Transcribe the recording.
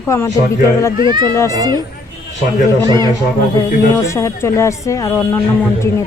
আমাদের বিকেলবেলার দিকে চলে আসছি। এখানে আমাদের মেয়র সাহেব চলে আসছে আর অন্যান্য মন্ত্রী।